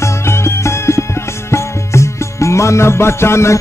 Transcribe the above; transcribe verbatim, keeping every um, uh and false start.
मन बचन।